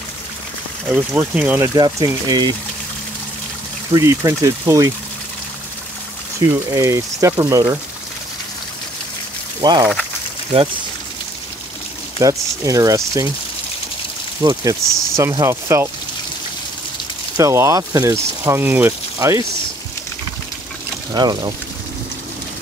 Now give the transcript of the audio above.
I was working on adapting a 3D printed pulley to a stepper motor. Wow, that's interesting. Look, it's somehow fell off and is hung with ice. I don't know.